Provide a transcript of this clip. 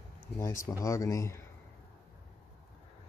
Nice mahogany.